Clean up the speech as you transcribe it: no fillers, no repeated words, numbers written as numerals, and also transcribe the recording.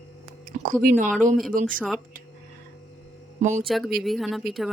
খুবই নরম এবং সফট মৌচাক বিবিখানা পিঠা।